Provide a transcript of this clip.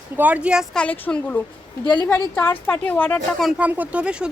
Gorgeous কালেকশনগুলো। Delivery charge পাঠিয়ে অর্ডারটা কনফার্ম করতে হবে। শুধু।